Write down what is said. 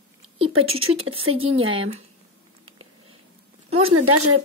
И по чуть-чуть отсоединяем. Можно даже